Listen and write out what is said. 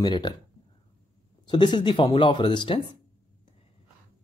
Numerator. So this is the formula of resistance.